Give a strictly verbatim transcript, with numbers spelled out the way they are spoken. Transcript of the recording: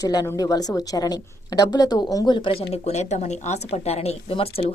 జిల్లా నుండి వలస వచ్చారని, డబ్బులతో ఒంగోలు ప్రజల్ని కొనేద్దామని ఆశపడ్డారని విమర్శలు.